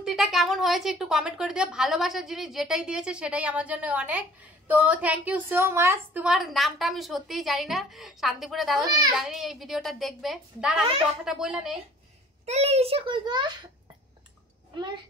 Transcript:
মূর্তিটা কেমন হয়েছে একটু কমেন্ট করে দিও। ভালোবাসার জিনিস যেটাই দিয়েছে সেটাই আমার জন্য অনেক। তো thank you so much. তোমার নামটা আমি সত্যিই জানি না, শান্তিপুরে দাদা তুমি জানি এই ভিডিওটা দেখবে। দাঁড়া আমি কথাটা বললা নেই। তাহলে ইসে কই গো আমার।